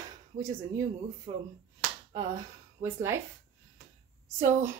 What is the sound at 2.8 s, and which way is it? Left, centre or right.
Speech, right.